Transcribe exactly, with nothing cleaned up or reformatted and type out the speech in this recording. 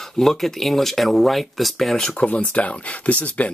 Look at the English and write the Spanish equivalents down. This has been